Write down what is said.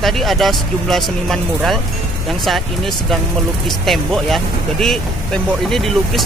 Tadi ada sejumlah seniman mural yang saat ini sedang melukis tembok ya. Jadi tembok ini dilukis.